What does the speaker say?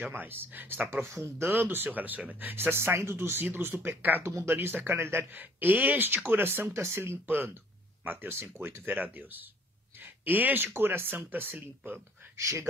Mais. Está aprofundando o seu relacionamento. Está saindo dos ídolos, do pecado, do mundanismo, da carnalidade. Este coração que está se limpando, Mateus 5,8, verá Deus. Este coração que está se limpando chega